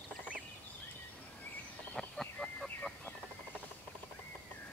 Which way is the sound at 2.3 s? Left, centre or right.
Centre.